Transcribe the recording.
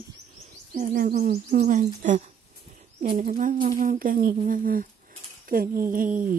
நலமும் வந்தா கனமா கனிமா கனியை.